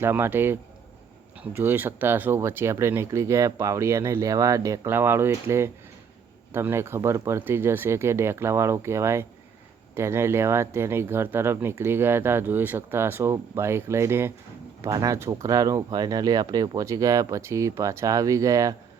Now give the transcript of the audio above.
એટલા માટે જોઈ શકતા હશો. પછી આપણે નીકળી ગયા પાવડિયાને લેવા. ડેકલાવાળો એટલે તમને ખબર પડતી જ હશે કે ડેકલાવાળો કહેવાય. તેને લેવા તેની ઘર તરફ નીકળી ગયા હતા. જોઈ શકતા હશો બાઇક લઈને ભાના છોકરાનું. ફાઇનલી આપણે પહોંચી ગયા, પછી પાછા આવી ગયા.